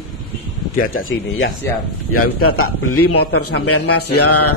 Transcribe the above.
Diajak sini ya. Siap. Ya udah tak beli motor sampean Mas ya.